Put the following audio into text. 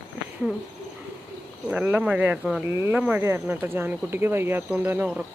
നല്ല മഴയായിരുന്നു, നല്ല മഴയായിരുന്നു കേട്ടോ. ജാനിക്കുട്ടിക്ക് വയ്യാത്തതുകൊണ്ട് തന്നെ.